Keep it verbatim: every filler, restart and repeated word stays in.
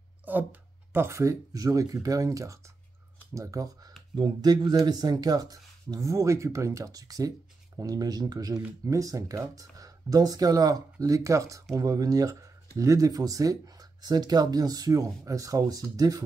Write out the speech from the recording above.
Hop, parfait, je récupère une carte. D'accord? Donc, dès que vous avez cinq cartes, vous récupérez une carte succès. On imagine que j'ai eu mes cinq cartes. Dans ce cas-là, les cartes, on va venir les défausser. Cette carte, bien sûr, elle sera aussi défaussée.